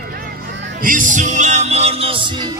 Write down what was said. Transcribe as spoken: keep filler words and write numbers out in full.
Y su amor no se.